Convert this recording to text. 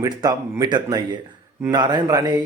मिटता मिटत नाहीये. नारायण राणे.